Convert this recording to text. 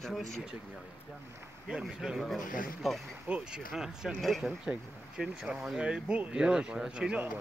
Çekmiyor. Gelmiyor. O şey, ha, sen Çek, çek. Şeyini çıkar. Bu Yok. Şeyini.